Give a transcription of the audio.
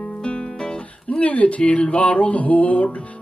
Nu är tillvaron hård.